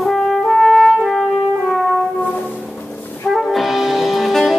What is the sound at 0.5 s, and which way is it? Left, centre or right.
Music, centre.